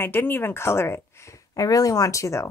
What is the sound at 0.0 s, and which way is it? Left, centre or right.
Speech, left.